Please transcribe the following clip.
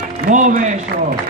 Molt bé, això.